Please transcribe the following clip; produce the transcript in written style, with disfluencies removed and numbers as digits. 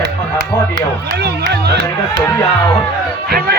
มะขามข้อเดียว แล้วนั้นก็สูงยาวครับสูงย